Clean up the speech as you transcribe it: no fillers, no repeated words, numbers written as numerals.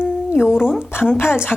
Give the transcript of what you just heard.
요런 반팔.